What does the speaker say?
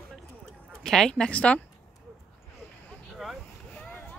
Okay, next on.